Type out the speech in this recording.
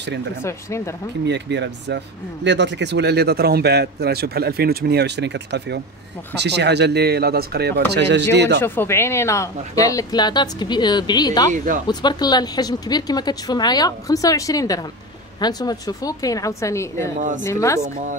20 درهم. 25 درهم. كمية كبيرة بزاف. Les dates اللي كتسول على les dates راهم بعاد، راه شوف بحال 2028 كتلقى فيهم، ماشي شي حاجة اللي la date قريبه، شي حاجة جديدة. نشوفوا بعينينا. قال لك la date بعيدة، وتبارك الله الحجم كبير كما كتشوفوا معايا ب 25 درهم. ها أنتم تشوفوا كاين عاوتاني les masques. Les masques.